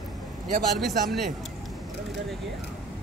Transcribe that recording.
या बारबी सामने। इधर देखिए।